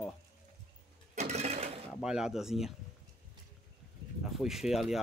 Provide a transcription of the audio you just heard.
Ó. Trabalhadazinha. Já foi cheia ali.